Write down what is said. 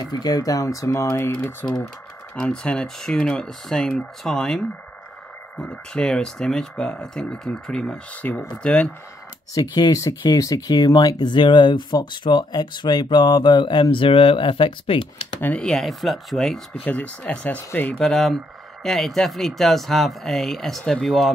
If we go down to my little antenna tuner at the same time, not the clearest image, but I think we can pretty much see what we're doing. CQ, CQ, CQ, Mike 0, Foxtrot, X-ray, Bravo, M0, FXB. And yeah, it fluctuates because it's SSB, but yeah, it definitely does have a SWR.